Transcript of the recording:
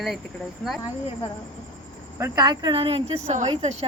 तिकडेच ना. नाही बरोबर. पण काय करणार, यांच्या सवयीच अशा.